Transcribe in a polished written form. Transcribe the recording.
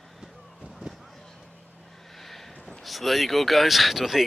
So there you go, guys. Don't think